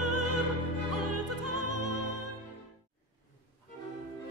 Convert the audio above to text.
Haltet ein!